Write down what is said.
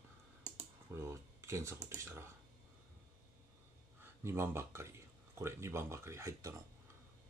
これを検索としたら、2番ばっかり、これ2番ばっかり入ったの。